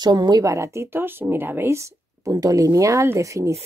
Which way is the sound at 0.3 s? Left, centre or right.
Right.